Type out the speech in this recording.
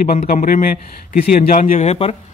बंद कमरे में, किसी अनजान जगह पर।